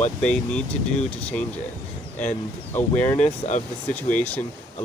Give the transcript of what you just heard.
What they need to do to change it. And awareness of the situation.